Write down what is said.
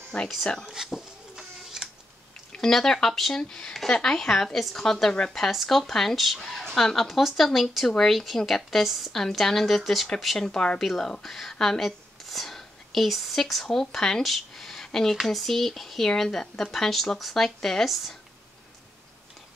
Like so. Another option that I have is called the Rapesco punch. I'll post a link to where you can get this down in the description bar below. It's a 6-hole punch, and you can see here that the punch looks like this.